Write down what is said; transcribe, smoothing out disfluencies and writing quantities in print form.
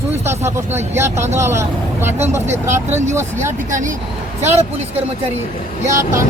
24 तासापासून या तांदळाला राखण बसले. रात्रंदिवस या ठिकाणी 4 पोलीस कर्मचारी या तांदळाला.